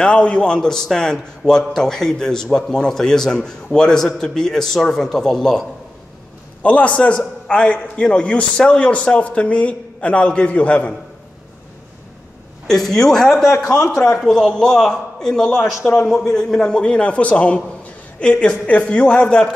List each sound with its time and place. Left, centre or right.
0.0 s a man's voice: centre
6.6 s a man's voice: left
12.6 s a man's voice: centre